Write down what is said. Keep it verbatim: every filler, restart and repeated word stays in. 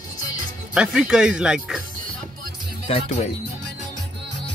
Africa is like that way.